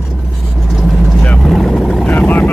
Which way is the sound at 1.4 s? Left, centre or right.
Centre.